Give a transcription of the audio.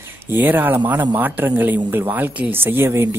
ஏராளமான மாற்றங்களை உங்கள் வாழ்க்கையில் செய்ய வேண்டிய.